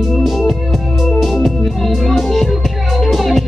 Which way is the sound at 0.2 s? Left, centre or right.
Centre.